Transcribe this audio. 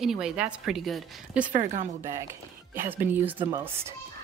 Anyway, that's pretty good. This Ferragamo bag has been used the most.